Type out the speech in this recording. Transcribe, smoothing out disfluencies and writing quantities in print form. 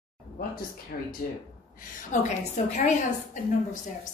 What does Kerry do? Okay, so Kerry has a number of services.